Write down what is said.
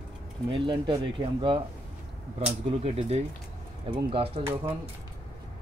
main লাইনটা রেখে আমরা ব্রাঞ্চগুলো কেটে দেই এবং গাছটা যখন